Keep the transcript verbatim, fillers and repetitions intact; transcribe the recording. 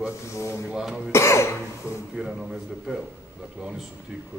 O Milanoviću i korumpiranom S D P-u. Dakle, oni su ti koji